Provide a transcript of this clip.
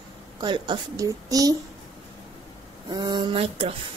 Call of Duty, Minecraft.